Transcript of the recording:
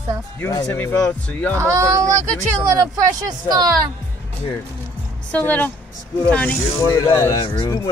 You and Timmy both. So y'all. Oh, look at your little precious scar. Here. So little. Scoot over. Tiny. You don't need all that room.